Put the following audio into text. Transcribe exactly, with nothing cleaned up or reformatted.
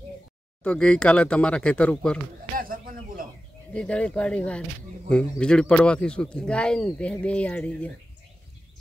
તો ગઈકાલે તમારા ખેતર ઉપર વીજળી પડી વાર. હમ, વીજળી પડવાથી શું થયું? ગાય ને બે બે આડી ગયા.